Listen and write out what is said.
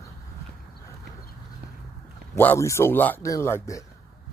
Why we so locked in like that?